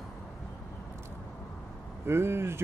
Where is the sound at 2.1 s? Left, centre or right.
Right.